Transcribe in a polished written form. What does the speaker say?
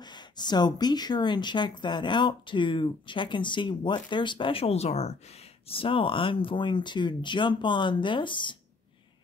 So be sure and check that out to check and see what their specials are. So I'm going to jump on this.